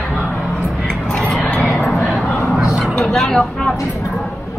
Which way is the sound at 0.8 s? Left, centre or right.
Centre.